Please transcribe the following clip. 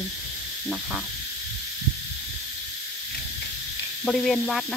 นะคะ บริเวณวัดนะ